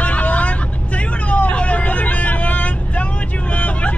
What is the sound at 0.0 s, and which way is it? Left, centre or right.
Vehicle, left.